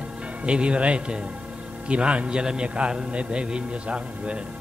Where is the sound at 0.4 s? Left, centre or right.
Right.